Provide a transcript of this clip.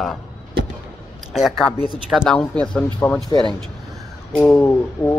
É a cabeça de cada um pensando de forma diferente. O